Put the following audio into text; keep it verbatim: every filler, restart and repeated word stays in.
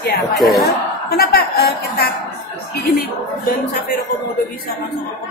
Ya, Oke. Padahal kenapa uh, kita ini dan Saverio Komodo bisa masuk?